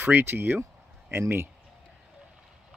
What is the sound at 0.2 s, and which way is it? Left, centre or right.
Speech, right.